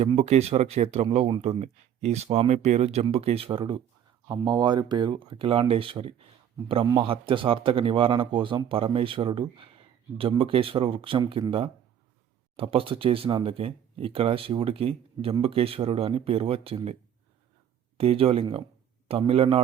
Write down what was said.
జంబుకేశ్వర క్షేత్రంలో ఉంటుంది. ఈ స్వామి పేరు జంబుకేశ్వరుడు. అమ్మవారి పేరు అఖిలాండేశ్వరి. బ్రహ్మ హత్య సార్థక నివారణ కోసం పరమేశ్వరుడు జంబుకేశ్వర వృక్షం కింద తపస్సు చేసినందుకే ఇక్కడ శివుడికి జంబుకేశ్వరుడు అని పేరు వచ్చింది. తేజోలింగం తమిళనాడు.